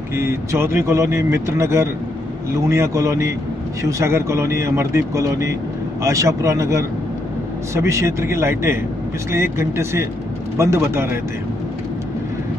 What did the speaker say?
कि Chaudhary colony, Mitra Nagar, Luniya colony, Shivsagar colony, Amardeep colony, Ashapura Nagar सभी क्षेत्र की लाइटें पिछले एक घंटे से बंद बता रहे थे।